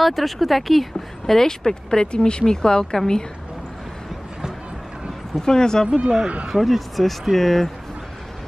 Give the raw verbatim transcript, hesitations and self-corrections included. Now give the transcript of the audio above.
Trošku taký rešpekt pred tými šmiklavkami. Úplne zabudla chodiť cez tie.